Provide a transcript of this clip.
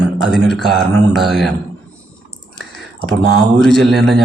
അതിനൊരു കാരണമുണ്ടാകുകയാണ്. അപ്പോൾ മാവൂര് ചെല്ലേണ്ട.